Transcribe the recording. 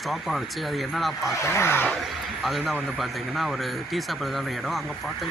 Stop ஆனிச்சு. அது என்னடா பார்த்தேன், அதுதான் வந்து பார்த்தீங்கன்னா ஒரு டீ சாப்பிட்றதுக்கான இடம். அங்கே பார்த்தீங்கன்னா.